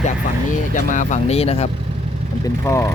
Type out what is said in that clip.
จากฝั่งนี้จะมาฝั่งนี้นะครับ มันเป็นท่อ